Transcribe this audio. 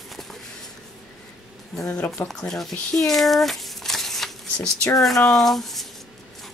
Another little booklet over here. It says journal.